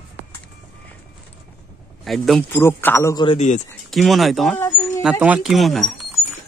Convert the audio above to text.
একদম পুরো কালো করে দিয়েছে। কি মনে হয় তোমার? না তোমার কি মনে হয়?